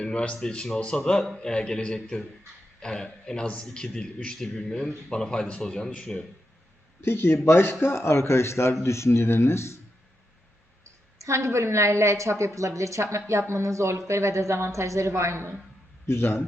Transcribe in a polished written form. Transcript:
Üniversite için olsa da gelecekte en az iki dil, üç dil bilmenin bana faydası olacağını düşünüyorum. Peki başka arkadaşlar düşünceleriniz? Hangi bölümlerle çap yapılabilir? Çap yapmanın zorlukları ve dezavantajları var mı? Güzel.